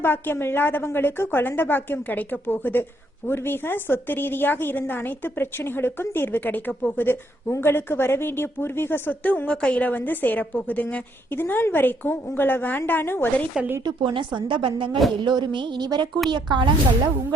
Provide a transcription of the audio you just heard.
பாக்கியம் இல்லாதவங்களுக்கு குழந்தை பாக்கியம் கிடைக்க போகுது. பூர்வீக சொத்து ரீதியாக இருந்த அனைத்து பிரச்சனைகளுக்கும் தீர்வு கிடைக்க போகுது. உங்களுக்கு வர வேண்டிய பூர்வீக சொத்து உங்க கையில வந்து சேரப்போகுதுங்க. இது நாள் வரைக்கும் உங்களை வேண்டான்னு உதறி தள்ளிட்டு போன சொந்த பந்தங்கள் எல்லோருமே இனி வரக்கூடிய காலங்கள்ல உங்க